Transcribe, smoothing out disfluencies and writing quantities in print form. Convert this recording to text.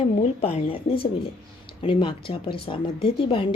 मूल पाळण्यात निजविले आणि मागच्या परसामध्ये ती भांडी.